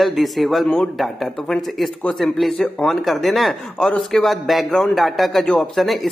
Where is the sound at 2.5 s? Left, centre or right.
Left.